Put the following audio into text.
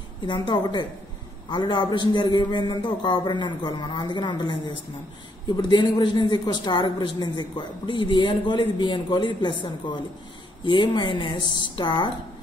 ఇదంతా ఒకటే, already operation జరిగిపోయిందంటే ఒక ఆపరెంట్ అనుకోవాలి మనం, అందుకని అండర్లైన్ చేస్తున్నాను. ఇప్పుడు దేనికి ప్రెసిడెన్స్ ఎక్కువ? స్టార్కి ప్రెసిడెన్స్ ఎక్కువ. ఇప్పుడు ఇది ఏ అనుకోవాలి, ఇది బి అనుకోవాలి, ఇది ప్లస్ అనుకోవాలి. A minus star.